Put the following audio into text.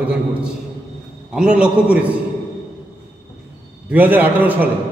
আবেদন করছি। আমরা লক্ষ্য করেছি 2018 সালে।